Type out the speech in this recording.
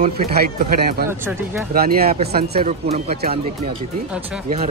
Feet height पे खड़े हैं अपन। अच्छा ठीक है। रानियाँ यहाँ पे सनसेट और पूनम का चांद देखने आती थी। अच्छा। यहाँ।